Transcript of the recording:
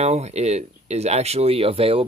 It is actually available.